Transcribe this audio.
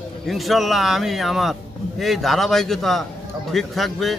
ইনশাল্লাহ আমি আমার এই ধারাবাহিকতা ঠিক থাকবে।